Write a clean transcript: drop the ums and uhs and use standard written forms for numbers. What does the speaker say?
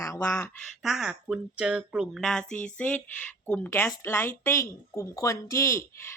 ว่าถ้าหากคุณเจอกลุ่ม narcissist กลุ่ม gaslighting กลุ่มคนที่